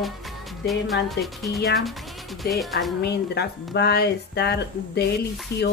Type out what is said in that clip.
De mantequilla de almendras. Va a estar delicioso.